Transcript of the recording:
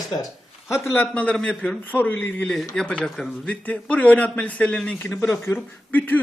Hatırlatmalarımı yapıyorum. Soruyla ilgili yapacaklarımız bitti. Buraya oynatma listelerinin linkini bırakıyorum. Bütün